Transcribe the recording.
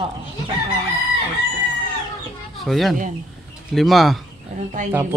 Oo. Tsaka, So yan. Ayan. Lima. Meron tayong Tapos